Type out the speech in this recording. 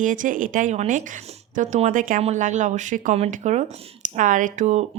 দিয়েছে, এটাই অনেক। তো তোমাদের কেমন লাগলো অবশ্যই কমেন্ট করো, আর একটু।